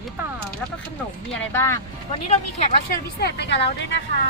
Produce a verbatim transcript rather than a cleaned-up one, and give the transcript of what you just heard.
หรือเปล่า แล้วก็ขนมมีอะไรบ้าง วันนี้เรามีแขกรับเชิญพิเศษไปกับเราด้วยนะคะ